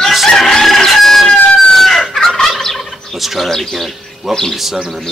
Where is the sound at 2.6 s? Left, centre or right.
Centre.